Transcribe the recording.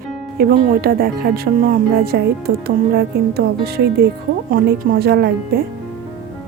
এবং ওইটা দেখার জন্য আমরা যাই। তো তোমরা কিন্তু অবশ্যই দেখো, অনেক মজা লাগবে।